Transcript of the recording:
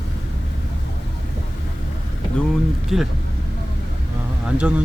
눈길 안전.